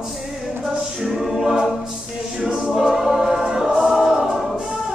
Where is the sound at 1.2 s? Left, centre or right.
Centre.